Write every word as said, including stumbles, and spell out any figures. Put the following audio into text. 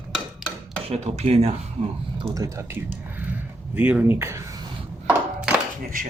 Przetopienia. O, tutaj taki wirnik. Niech się.